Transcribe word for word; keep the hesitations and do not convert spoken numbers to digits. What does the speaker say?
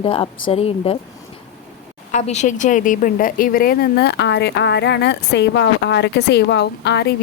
അപ്സരയുണ്ട്, അഭിഷേക് ജയദീപ് ഉണ്ട്. ഇവരെ നിന്ന് ആര് ആരാണ് സേവ് ആവും, ആരൊക്കെ സേവ് ആവും, ആര്.